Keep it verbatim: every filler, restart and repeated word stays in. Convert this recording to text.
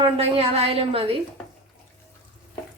ഉണ്ടെങ്കിൽ അതായാലും മതി.